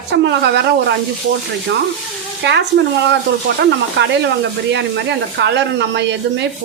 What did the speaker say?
பச்சை மிளகா வேறு ஒரு 5 போட்டிருக்கோம். காஷ்மீர் மிளகாத்தூள் போட்டால் நம்ம கடையில் வாங்க பிரியாணி மாதிரி அந்த கலர் நம்ம எதுவுமே.